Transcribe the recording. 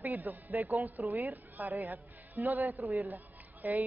Repito, de construir parejas, no de destruirlas.